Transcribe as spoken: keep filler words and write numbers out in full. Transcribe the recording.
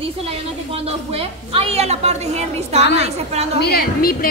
Dice la Yana que cuando fue, ahí a la par de Henry estaba, dice, esperando a Henry. Mire, Mi